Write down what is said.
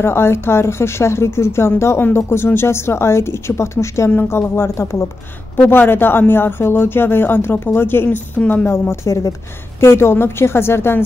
Aid tarixi şəhri Gürganda 19-cu əsrə aid iki batmış gəminin qalıqları tapılıb. Bu barədə AMİ Arxeologiya və Antropologiya İnstitutundan məlumat verilib. Qeyd olunub ki, Xəzər dənizi.